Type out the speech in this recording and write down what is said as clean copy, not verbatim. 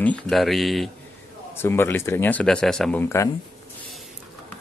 Ini dari sumber listriknya sudah saya sambungkan.